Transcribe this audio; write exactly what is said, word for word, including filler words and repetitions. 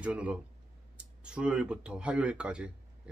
기준으로 수요일부터 화요일까지.